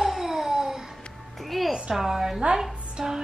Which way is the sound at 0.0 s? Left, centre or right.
Centre.